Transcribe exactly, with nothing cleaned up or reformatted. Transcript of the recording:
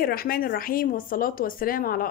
الرحمن الرحيم، والصلاة والسلام على.